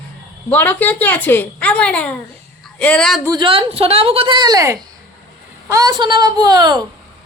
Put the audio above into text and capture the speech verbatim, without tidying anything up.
বড় কে কে আছে? আমরা। এরা দুজন। সোনাবাবু কোথায় গেলে? ও সোনাবাবু।